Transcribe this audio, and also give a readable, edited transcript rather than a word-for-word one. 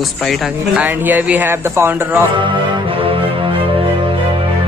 Sprite आ गई। And here we have the founder of।